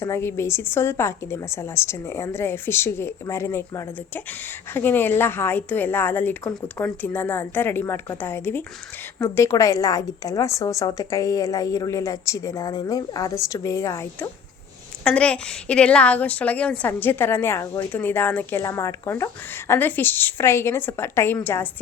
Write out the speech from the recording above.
ಚೆನ್ನಾಗಿ ಬೇಯಿಸಿ ಸ್ವಲ್ಪ ಹಾಕಿದ್ದೆ ಮಸಾಲ ಅಷ್ಟೇ, ಅಂದರೆ ಫಿಶ್ಶಿಗೆ ಮ್ಯಾರಿನೇಟ್ ಮಾಡೋದಕ್ಕೆ. ಹಾಗೆಯೇ ಎಲ್ಲ ಆಯಿತು, ಎಲ್ಲ ಹಾಲಲ್ಲಿ ಇಟ್ಕೊಂಡು ಕುತ್ಕೊಂಡು ತಿನ್ನೋಣ ಅಂತ ರೆಡಿ ಮಾಡ್ಕೋತಾ ಇದ್ದೀವಿ. ಮುದ್ದೆ ಕೂಡ ಎಲ್ಲ ಆಗಿತ್ತಲ್ವ, ಸೊ ಸೌತೆಕಾಯಿ ಎಲ್ಲ ಈರುಳ್ಳಿ ಎಲ್ಲ ಹಚ್ಚಿದೆ ನಾನೇನೆ, ಆದಷ್ಟು ಬೇಗ ಆಯಿತು. ಅಂದರೆ ಇದೆಲ್ಲ ಆಗೋಷ್ಟರೊಳಗೆ ಒಂದು ಸಂಜೆ ಥರನೇ ಆಗೋಯಿತು. ನಿಧಾನಕ್ಕೆಲ್ಲ ಮಾಡಿಕೊಂಡು, ಅಂದರೆ ಫಿಶ್ ಫ್ರೈಗೆ ಸ್ವಲ್ಪ ಟೈಮ್ ಜಾಸ್ತಿ.